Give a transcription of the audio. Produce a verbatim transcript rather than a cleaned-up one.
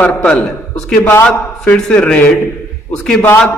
Purple, उसके बाद फिर से रेड, उसके बाद।